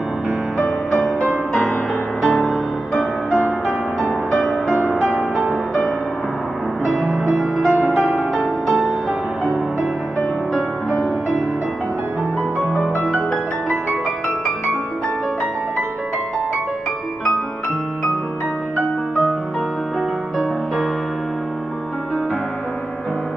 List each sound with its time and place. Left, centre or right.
0.6 s music: left
1.0 s music: centre
6.8 s music: centre
10.5 s music: centre
20.3 s music: centre